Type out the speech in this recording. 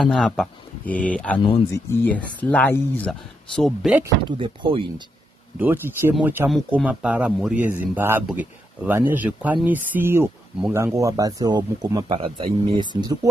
Panapa anonzi iye Slizer. So back to the point, ndochichemo chamukoma Para. Mhuri yeZimbabwe, vane zvikwanisiro mungangovabatsirawo mukoma Paradzai Mesi. Ndiri.